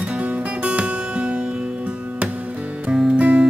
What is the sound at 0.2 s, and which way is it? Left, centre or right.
Music, right.